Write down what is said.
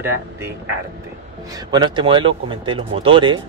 De arte. Bueno, este modelo comenté los motores.